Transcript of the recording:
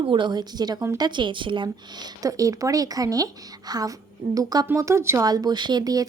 গুঁড়ো হয়েছে যেরকমটা চেয়েছিলাম। তো এরপরে এখানে 2 কাপ মতো জল বসিয়ে দিয়ে।